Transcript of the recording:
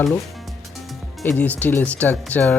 এই যে still structure.